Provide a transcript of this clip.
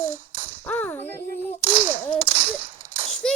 А, які?